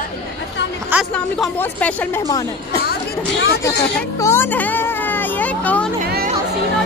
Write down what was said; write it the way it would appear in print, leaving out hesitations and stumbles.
अस्सलाम वालेकुम, हम बहुत स्पेशल मेहमान हैं। ये कौन है, ये कौन है? हसीना।